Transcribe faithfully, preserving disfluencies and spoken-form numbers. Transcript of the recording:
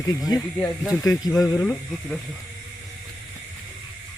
থেকে গিয়ে পিছন থেকে কিভাবে বেরোলো? চলে আসলো।